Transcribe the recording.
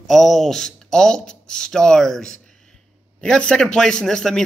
Altstars. They got second place in this. That means